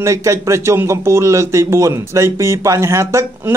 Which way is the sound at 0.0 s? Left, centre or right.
Right.